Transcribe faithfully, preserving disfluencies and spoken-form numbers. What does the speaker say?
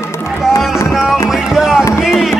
मैया की।